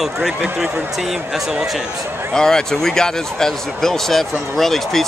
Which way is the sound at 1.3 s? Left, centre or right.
Centre.